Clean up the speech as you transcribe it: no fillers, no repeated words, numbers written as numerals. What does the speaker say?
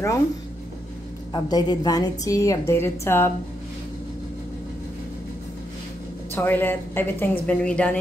Room, updated vanity, updated tub, toilet, everything's been redone.